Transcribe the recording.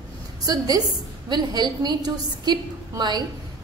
So this will help me to skip my